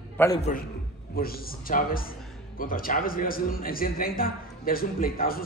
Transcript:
Probably versus Chávez. Contra Chávez hubiera sido en 130 versus un pleitazo.